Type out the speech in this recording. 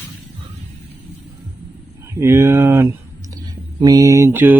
Yun. Medyo